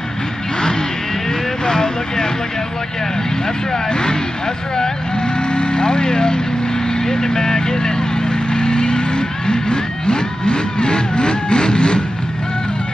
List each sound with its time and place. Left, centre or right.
1.7 s vehicle: left
3.9 s speech: left
4.7 s vehicle: left